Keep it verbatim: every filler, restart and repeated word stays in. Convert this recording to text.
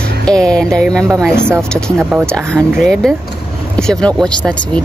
And I remember myself talking about a hundred. If you have not watched that video,